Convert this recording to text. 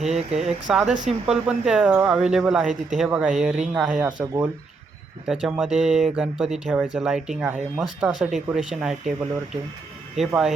हे एक साधं सिंपल पण ते अवेलेबल आहे तिथे. हे बघा, हे रिंग आहे असं गोल, त्याच्यामध्ये गणपती ठेवायचं, लाइटिंग आहे, मस्त असं डेकोरेशन आहे टेबलवर ठेवून. हे पहा.